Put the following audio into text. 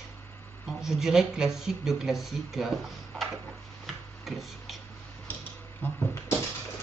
Je dirais classique de classique. Classique. Hein.